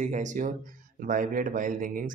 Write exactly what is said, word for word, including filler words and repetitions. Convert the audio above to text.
Guys, your vibrate while ringing.